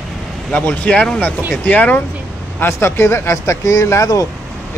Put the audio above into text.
La bolsearon, la toquetearon. Sí. ¿Hasta qué lado?